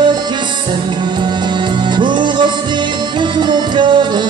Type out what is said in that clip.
Qui s'aiment pour offrir de tout mon cœur.